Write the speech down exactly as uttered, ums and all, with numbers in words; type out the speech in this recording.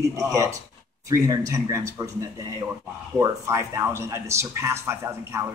to hit three hundred ten grams of protein that day, or Wow. or five thousand. I had to surpass five thousand calories.